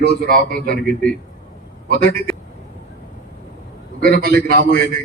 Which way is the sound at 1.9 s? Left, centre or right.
Right.